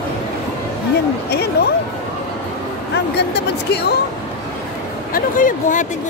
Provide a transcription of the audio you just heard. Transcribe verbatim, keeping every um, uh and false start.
Ayan, ayan oh. Ang ganda, Badski, oh. Ano kaya buhatin ko?